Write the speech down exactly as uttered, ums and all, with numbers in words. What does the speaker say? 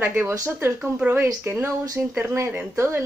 Para que vosotros comprobéis que no uso internet en todo el